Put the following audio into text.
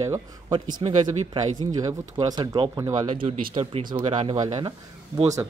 जाएगा। और इसमें गाइस अभी प्राइसिंग जो है वो थोड़ा सा ड्रॉप होने वाला है, जो डिजिटल प्रिंट्स वगैरह आने वाला है ना वो सब।